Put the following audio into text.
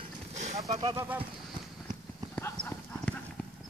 Up, up, up, up, up.